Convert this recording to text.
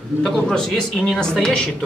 Такой вопрос есть и не настоящий.